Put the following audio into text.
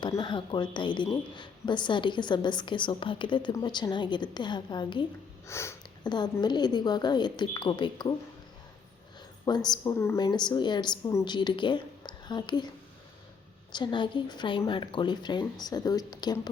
ಹಾಕ್ಕೊಳ್ತಾ ಇದ್ದೀನಿ. ಬಸ್ಸಾರಿಗೆ ಸಬ್ಬಸಿಗೆ ಸೊಪ್ಪು ಹಾಕಿದರೆ ತುಂಬ ಚೆನ್ನಾಗಿರುತ್ತೆ. ಹಾಗಾಗಿ ಅದಾದಮೇಲೆ ಇದು ಇವಾಗ ಎತ್ತಿಟ್ಕೋಬೇಕು. 1 ಸ್ಪೂನ್ ಮೆಣಸು, 2 ಸ್ಪೂನ್ ಜೀರಿಗೆ ಹಾಕಿ ಚೆನ್ನಾಗಿ ಫ್ರೈ ಮಾಡ್ಕೊಳ್ಳಿ ಫ್ರೆಂಡ್ಸ್. ಅದು ಕೆಂಪು.